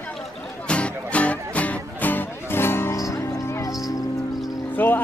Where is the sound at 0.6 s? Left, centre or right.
Centre; by 3.0 s left.